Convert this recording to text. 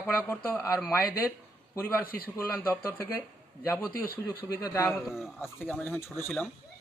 পড়া করতো আর মায়েদের পরিবার শিশু কল্যাণ দপ্তর থেকে যাবতীয় সুযোগ সুবিধা দেওয়া হতো। আজ থেকে আমরা যখন ছোটো ছিলাম।